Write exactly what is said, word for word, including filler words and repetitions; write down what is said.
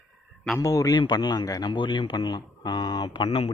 நம்ம ஊர்லேயும் பண்ணலாங்க, நம்ம ஊர்லேயும் பண்ணலாம். பண்ண.